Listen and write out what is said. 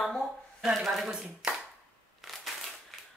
Sono arrivate così.